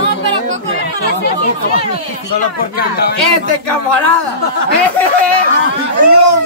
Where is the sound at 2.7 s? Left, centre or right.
Left.